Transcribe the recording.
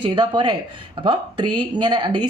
ചെയ്താൽ പോരെ? അപ്പോൾ 3 ഇങ്ങനെ ഈ.